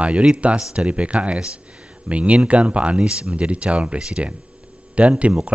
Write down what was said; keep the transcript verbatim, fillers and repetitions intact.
Mayoritas dari P K S menginginkan Pak Anies menjadi calon presiden dan Demokrat.